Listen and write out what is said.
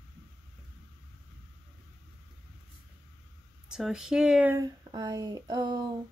So here, I, O.